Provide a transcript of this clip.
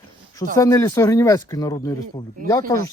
Що це не Лісогринівецької Народної Республіки. Я кажу,